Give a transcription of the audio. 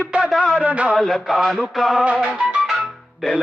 పదారణాల కానుక.